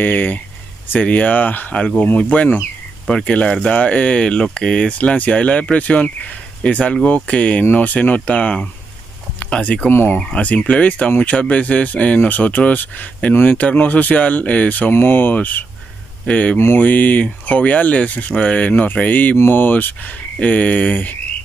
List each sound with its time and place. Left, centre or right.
0.0 s speech: left; by 4.9 s centre
4.9 s speech: left
7.6 s speech: left
9.6 s speech: left
9.8 s speech: left
10.3 s speech: left
11.1 s speech: left
11.3 s speech: left
14.9 s speech: left
15.3 s speech: left